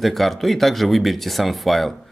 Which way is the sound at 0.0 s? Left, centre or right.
Centre.